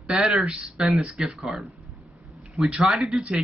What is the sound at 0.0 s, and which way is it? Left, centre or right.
A man's voice, centre.